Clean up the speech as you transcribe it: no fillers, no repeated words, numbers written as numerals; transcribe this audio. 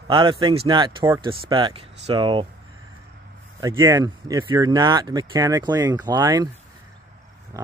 A lot of things not torqued to spec. So again, if you're not mechanically inclined,